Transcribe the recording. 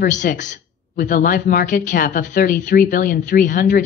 6, with a live market cap of 33,300.